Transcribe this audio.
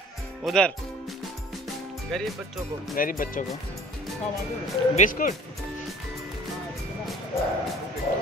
उधर गरीब बच्चों को, गरीब बच्चों को बिस्कुट।